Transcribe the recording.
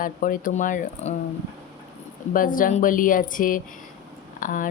তারপরে তোমার বজরংবলী আছে। আর।